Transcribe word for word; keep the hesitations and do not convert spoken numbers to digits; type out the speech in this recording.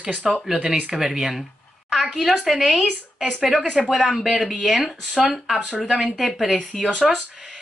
Que esto lo tenéis que ver bien. Aquí los tenéis, espero que se puedan ver bien, son absolutamente preciosos.